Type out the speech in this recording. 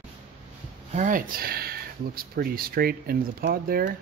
All right, looks pretty straight into the pod there.